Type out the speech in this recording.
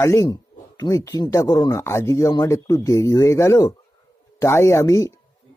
Darling, তুমি চিন্তা করো না, আজকে আমার একটু দেরি হয়ে গেল, তাই আমি।